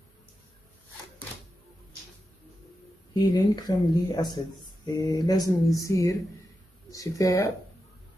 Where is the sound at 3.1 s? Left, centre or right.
Centre.